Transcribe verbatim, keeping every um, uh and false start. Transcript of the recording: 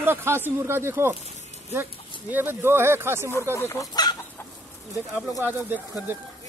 पूरा खासी मुर्गा देखो, देख ये भी दो है खासी मुर्गा देखो, देख आप लोग आ जाओ, देख देख।